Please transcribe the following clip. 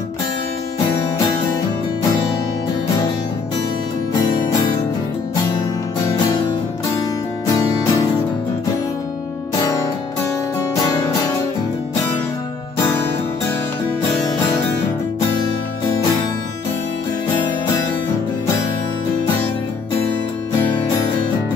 (no speech)